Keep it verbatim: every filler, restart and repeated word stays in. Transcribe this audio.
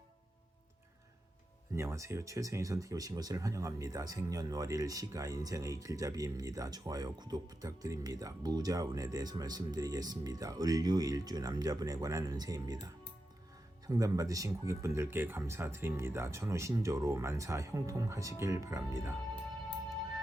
안녕하세요. 최선의 선택에 오신 것을 환영합니다. 생년월일 시가 인생의 길잡이입니다. 좋아요, 구독 부탁드립니다. 무자운에 대해서 말씀드리겠습니다. 을유일주 남자분에 관한 운세입니다. 상담받으신 고객분들께 감사드립니다. 천호신조로 만사 형통하시길 바랍니다.